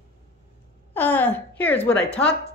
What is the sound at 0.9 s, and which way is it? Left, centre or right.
A woman's voice, centre.